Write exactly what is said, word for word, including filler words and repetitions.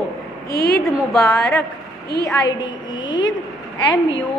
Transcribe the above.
Eid Mubarak. E I D Eid, M U.